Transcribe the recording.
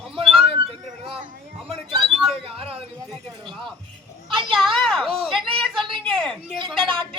அம்மன் ஆலயம் சென்று விடலாம். அம்மனுக்கு அபிஷேக ஆராதனை செய்து விடலாம். ஐயா, என்னைய சொல்றீங்க? இந்த நாட்டில்.